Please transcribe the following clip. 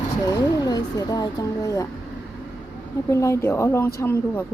เฉยเลยเสียดายจังเลยอะ่ะ ไม่เป็นไรเดี๋ยวเอาลองชำดูค่ะ